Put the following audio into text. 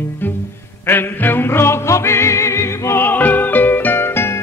Entre un rojo vivo.